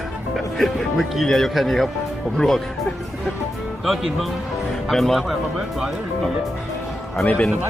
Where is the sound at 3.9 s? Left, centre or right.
Centre.